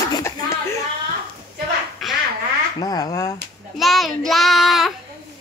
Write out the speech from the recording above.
Nala. Coba Nala. Nala. Nala.